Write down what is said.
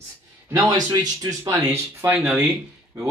Now I switch to Spanish, finally.